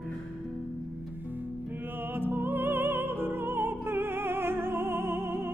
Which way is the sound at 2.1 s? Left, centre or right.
Right.